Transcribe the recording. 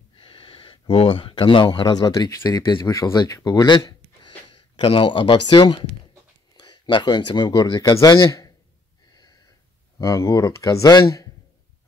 Вот, канал раз, два, три, четыре, пять. Вышел зайчик погулять. Канал обо всем. Находимся мы в городе Казани. Город Казань.